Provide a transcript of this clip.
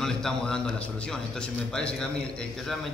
No le estamos dando la solución. Entonces me parece que a mí el que realmente